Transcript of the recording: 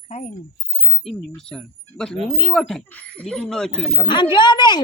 ખાઈ નહીં. એમની મિસાળ બસ લુંગી ઓઠાય, બીજું ન થઈ. આમ જો બેન.